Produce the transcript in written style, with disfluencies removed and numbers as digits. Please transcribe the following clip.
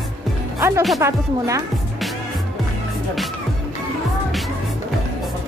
Ano, sapatos muna?